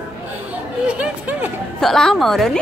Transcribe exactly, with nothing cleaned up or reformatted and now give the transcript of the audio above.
Tak lama dah ni.